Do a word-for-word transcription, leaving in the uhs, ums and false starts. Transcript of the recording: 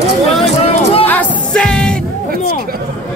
I said. Come on.